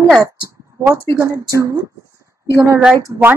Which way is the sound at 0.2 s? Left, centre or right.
Right.